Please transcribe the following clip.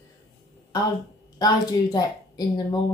I do that in the morning.